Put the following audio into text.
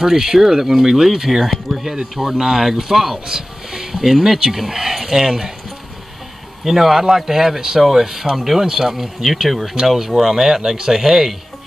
Pretty sure that when we leave here, we're headed toward Niagara Falls in Michigan. And you know, I'd like to have it so if I'm doing something, YouTubers knows where I'm at and they can say, hey,